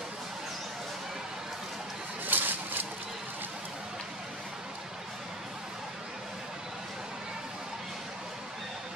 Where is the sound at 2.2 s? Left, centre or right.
Right.